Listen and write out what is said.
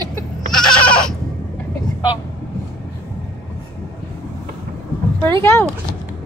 Where'd he go?